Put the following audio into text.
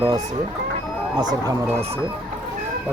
আছে, মাছের খামারও আছে।